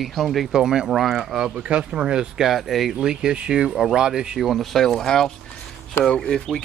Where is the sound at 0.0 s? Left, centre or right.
Centre.